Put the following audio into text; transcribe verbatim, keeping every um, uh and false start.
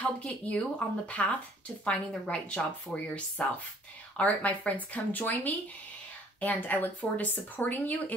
Help get you on the path to finding the right job for yourself. All right, my friends, come join me, and I look forward to supporting you.